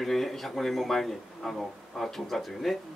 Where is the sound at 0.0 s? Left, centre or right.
Centre.